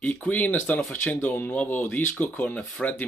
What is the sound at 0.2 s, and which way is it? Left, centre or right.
Speech, left.